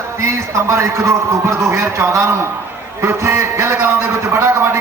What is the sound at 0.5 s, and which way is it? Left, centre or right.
A man's voice, right.